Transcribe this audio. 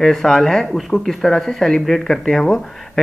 साल है उसको किस तरह से सेलिब्रेट करते हैं वो।